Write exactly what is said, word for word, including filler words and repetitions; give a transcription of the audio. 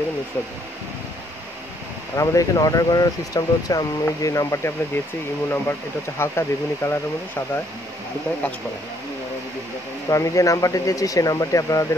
নুসরাত। আর আমাদের এখানে অর্ডার করার সিস্টেমটা হচ্ছে, আমি যে নাম্বারটি আপনার দিয়েছি ইমো নাম্বার, এটা হচ্ছে হালকা বেগুনি কালারের মধ্যে সাদা সুতায় কাজ করা। তো আমি যে নাম্বারটি দিয়েছি সেই নাম্বারটি আপনাদের।